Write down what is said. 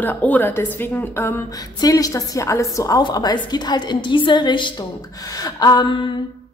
Oder, oder. Deswegen zähle ich das hier alles so auf, aber es geht halt in diese Richtung.